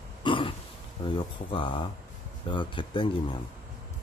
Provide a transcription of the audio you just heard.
요 코가 이렇게 당기면.